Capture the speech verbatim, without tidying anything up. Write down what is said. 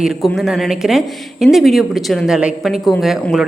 இருக்கும்னு நான் நினைக்கிறேன். இந்த வீடியோ பிடிச்சிருந்தா லைக் பண்ணிக்கோங்க. உங்களோட.